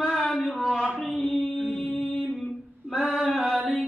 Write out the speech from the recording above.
الرحيم. مالك.